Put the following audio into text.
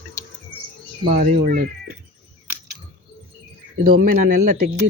ಭಾರಿ ಒಳ್ಳೆಯದು ಇದು. ಒಮ್ಮೆ ನಾನೆಲ್ಲ ತೆಗ್ದು.